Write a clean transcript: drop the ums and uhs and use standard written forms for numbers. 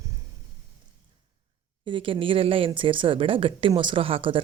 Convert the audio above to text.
ಇದಕ್ಕೆ ನೀರೆಲ್ಲ ಏನು ಸೇರಿಸೋದು ಬೇಡ, ಗಟ್ಟಿ ಮೊಸರು ಹಾಕೋದ್ರ.